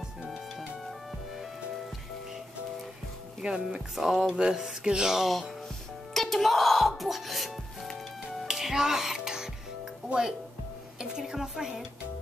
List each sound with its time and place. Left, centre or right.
3.3 s a woman's voice: centre
3.9 s a woman's voice: centre
6.1 s music: centre
8.5 s music: centre
10.0 s a woman's voice: centre